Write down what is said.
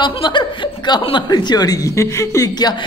कमर छोड़ गई, ये क्या?